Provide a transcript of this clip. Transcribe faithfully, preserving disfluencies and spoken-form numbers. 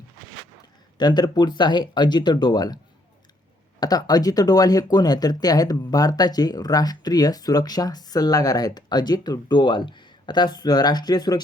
त्यानंतर पुढचं आहे अजित डोवाल. आता अजित डोवाल हे कोण आहेत? तर ते आहेत भारताचे राष्ट्रीय सुरक्षा सल्लागार आहेत अजित डोवाल. आता राष्ट्रीय सुरक्षा.